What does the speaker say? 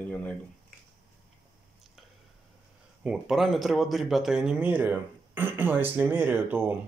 Нее найду. Вот, параметры воды, ребята, я не меряю. А если меряю, то